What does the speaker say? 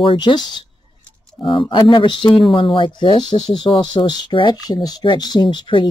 Gorgeous. I've never seen one like this. This is also a stretch, and the stretch seems pretty